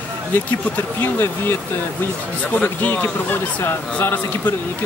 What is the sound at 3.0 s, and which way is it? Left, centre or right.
Speech, left.